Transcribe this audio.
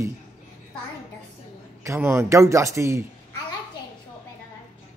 Fine, Dusty. Come on, go Dusty. I like Jamie Short better though.